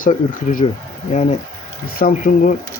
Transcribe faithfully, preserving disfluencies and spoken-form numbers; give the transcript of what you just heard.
Ürkütücü. Yani Samsung'u.